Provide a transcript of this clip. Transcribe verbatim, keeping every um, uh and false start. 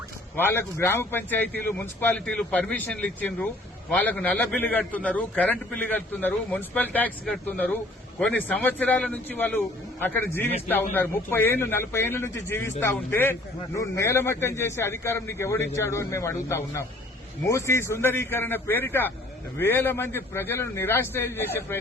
వాళ్లకు గ్రామ పంచాయతీలు, మున్సిపాలిటీలు పర్మిషన్లు ఇచ్చిండ్రు. వాళ్లకు నల్ల బిల్లు కడుతున్నారు, కరెంటు బిల్లు కడుతున్నారు, మున్సిపల్ ట్యాక్స్ కడుతున్నారు. కొన్ని సంవత్సరాల నుంచి వాళ్ళు అక్కడ జీవిస్తా ఉన్నారు. ముప్పై ఏళ్ళు, నలభై ఏళ్ళ నుంచి జీవిస్తా ఉంటే నువ్వు నేలమట్టం చేసే అధికారం నీకు ఎవడిచ్చాడు అని మేము అడుగుతా ఉన్నాం. మూసీ సుందరీకరణ పేరిట వేల మంది ప్రజలను నిరాశ్రయం చేసే ప్రయత్నం.